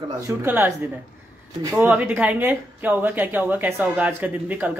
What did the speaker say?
Shoot का last दिन है, तो अभी दिखाएंगे क्या होगा, क्या क्या होगा, कैसा होगा आज का दिन भी, कल।